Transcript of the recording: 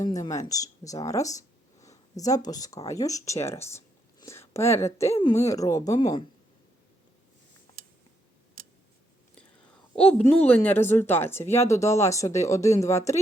Не менш, зараз запускаю ще раз. Перед тим ми робимо обнулення результатів. Я додала сюди 1, 2, 3.